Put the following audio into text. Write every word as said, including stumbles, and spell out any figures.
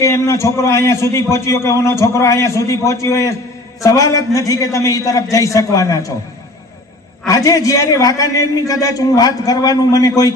એમનો છોકરો અહીંયા સુધી પહોંચ્યો કે ઓનો છોકરો અહીંયા સુધી પહોંચ્યો, એ સવાલ જ નથી કે તમે એ તરફ જઈ શકવાના છો. આજે જ્યારે વાંકાનેરની કદાચ હું વાત કરવાનું મને કોઈ